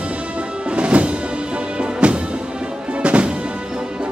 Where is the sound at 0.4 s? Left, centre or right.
Right.